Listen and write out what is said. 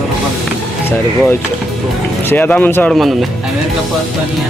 సరిపోవచ్చు. సీతామని చూడమనండి. America పోస్తాను.